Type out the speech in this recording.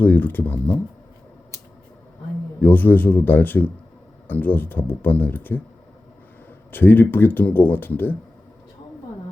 이렇게 봤나? 아니요. 여수에서도 날씨 안 좋아서 다 못 봤나 이렇게? 제일 이쁘게 뜨는 것 같은데? 처음 봐.